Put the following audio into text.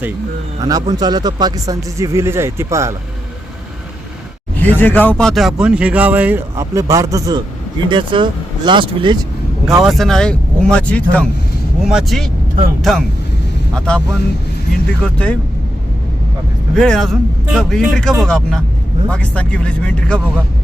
आणि आपण चाललो तर पाकिस्तानची जी विलेज आहे ती पाहायला. हे जे गाव पाहतोय आपण, हे गाव आहे आपलं भारताचं, इंडियाचं लास्ट विलेज. गावाचं नाव आहे उमाची थंग. उमाची थंग. आता आपण एंट्री करतोय. वेळ आहे अजून. कब एंट्री कब होगा अपना? पाकिस्तान की विलेज में एंट्री कब होगा?